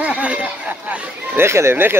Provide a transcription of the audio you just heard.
לך אליהם, לך.